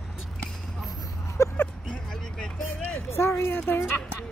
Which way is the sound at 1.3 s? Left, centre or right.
Left.